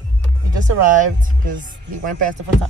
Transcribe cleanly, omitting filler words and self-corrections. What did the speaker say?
He just arrived because he went past the first time.